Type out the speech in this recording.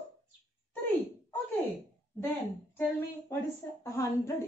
3. Okay. Then tell me what is 100?